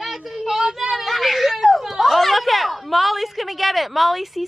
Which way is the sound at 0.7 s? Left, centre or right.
Centre.